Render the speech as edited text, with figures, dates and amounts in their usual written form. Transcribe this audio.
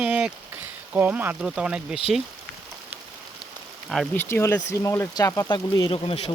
অনেক কম, আর্দ্রতা অনেক বেশি। আর বৃষ্টি হলে শ্রীমঙ্গলের চা পাতাগুলো এরকমের।